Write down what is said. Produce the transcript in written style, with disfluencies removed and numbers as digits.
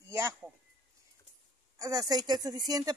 y ajo. El aceite es suficiente.